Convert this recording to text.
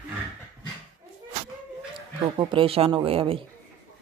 Cocoa परेशान हो गया भाई।